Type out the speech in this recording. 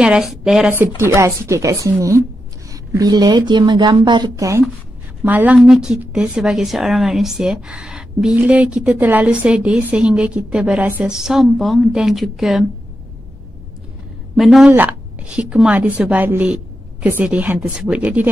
Yang saya rasa deep lah sikit kat sini, bila dia menggambarkan malangnya kita sebagai seorang manusia bila kita terlalu sedih sehingga kita berasa sombong dan juga menolak hikmah di sebalik kesedihan tersebut. Jadi.